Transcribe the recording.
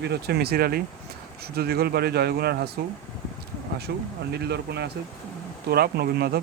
হচ্ছে মিসির আলী, সূর্যদীঘল বাড়ি জয়গুনার হাসু, আর নীল দর্পণে আছে তোরাপ, নবীন মাধব।